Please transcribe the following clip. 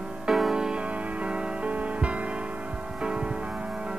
(no speech)